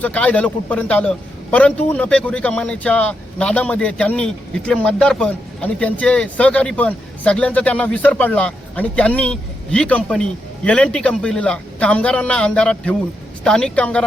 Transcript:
काय झालं, कुठपर्यंत आलं. परंतु नफेखोरी कमानीच्या नादामध्ये त्यांनी इथले मतदार पण आणि त्यांचे सहकारी पण सगळ्यांचा त्यांना विसर पडला आणि त्यांनी ही कंपनी L&T कंपनीला कामगारांना अंधारात ठेवून स्थानिक कामगारांना.